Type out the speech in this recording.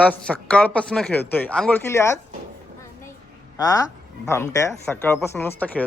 आज सकाळपासून खेळतोय. आंघोळ केली आज? हा भामट्या, सकाळपासून नुसतं खेळ.